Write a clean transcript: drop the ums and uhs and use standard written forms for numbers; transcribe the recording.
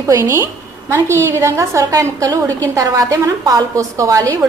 పోయినాయి. మనకి ఈ విధంగా సొరకాయ ముక్కలు ఉడికిన తర్వాతే మనం పాలు పోసుకోవాలి.